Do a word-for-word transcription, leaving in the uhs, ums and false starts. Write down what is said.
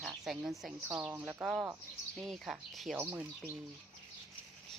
ค่ะแสงเงินแสงทองแล้วก็นี่ค่ะ เขียวหมื่นปี